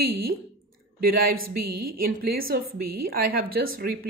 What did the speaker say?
C derives B. In place of B, I have just replaced